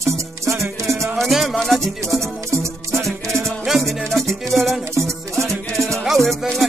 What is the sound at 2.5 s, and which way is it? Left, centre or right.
Music, right.